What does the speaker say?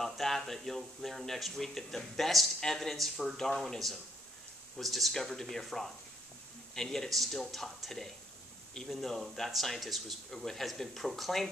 That, but you'll learn next week that the best evidence for Darwinism was discovered to be a fraud. And yet it's still taught today, even though that scientist has been proclaimed.